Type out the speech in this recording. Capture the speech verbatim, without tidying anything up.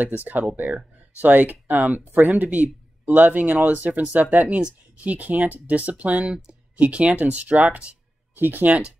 Like this cuddle bear. So like um, for him to be loving and all this different stuff, that means he can't discipline, he can't instruct, he can't